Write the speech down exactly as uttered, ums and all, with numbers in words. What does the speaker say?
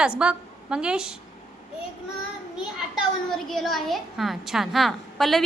बघ मंगेश. एक ना मी अठ्ठावन्न वर गेलो आहे. हां, छान. हां, पल्लवी.